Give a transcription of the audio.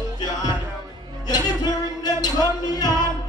Move your hand. Your nipple ring them turn me on.